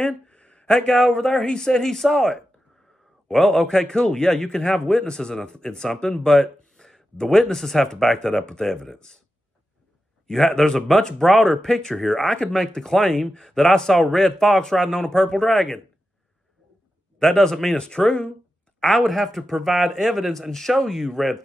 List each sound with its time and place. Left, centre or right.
0.0 s a sound: left
0.7 s a man's voice: centre
1.3 s a man's voice: left
1.6 s speech: centre
3.4 s a man's voice: left
10.2 s a man's voice: left
12.2 s a man's voice: left
12.5 s a man's voice: centre
17.2 s speech: centre
17.7 s a man's voice: left
18.0 s speech: left
19.0 s speech: centre